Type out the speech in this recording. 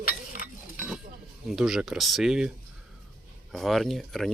Дуже красиві, гарні.